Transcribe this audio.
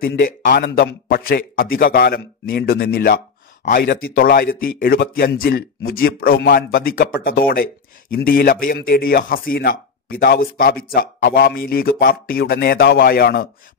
ത്തിന്റെ ആനന്ദം പക്ഷേ അധികകാലം നീണ്ടുനിന്നില്ല. 1975 മുജീബ് റഹ്മാൻ വധിക്കപ്പെട്ടതോടെ ഇന്ത്യയിൽ അഭയം തേടിയ ഹസീന പിതാവ് സ്ഥാപിച്ച അവാമി ലീഗ് പാർട്ടിയുടെ നേതാവായാണ്.